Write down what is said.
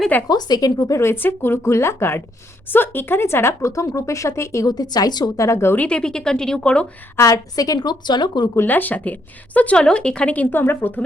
দেখো সেকেন্ড গ্রুপে রয়েছে কুরুকুল্লা কার্ড। সো এখানে যারা প্রথম গ্রুপের সাথে এগোতে চাইছো তারা গৌরী দেবীকে কন্টিনিউ করো, আর সেকেন্ড গ্রুপ চলো কুরুকুল্লার সাথে। সো চলো এখানে কিন্তু আমরা প্রথমে